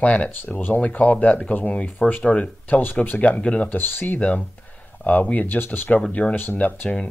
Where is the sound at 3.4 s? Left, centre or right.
Centre.